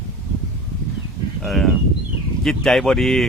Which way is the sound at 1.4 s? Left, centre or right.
Centre.